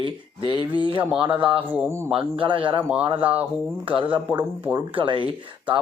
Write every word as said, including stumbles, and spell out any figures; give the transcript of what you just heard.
தெய்வீகமானதாகவும் மங்களகரமானதாகவும் கருதப்படும் பொருட்களை.